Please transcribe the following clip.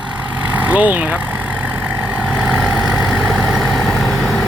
โล่งเลยครับ